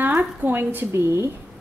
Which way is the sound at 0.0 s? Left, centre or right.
Right.